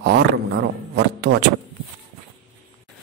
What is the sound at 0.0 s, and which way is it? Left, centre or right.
Speech, right.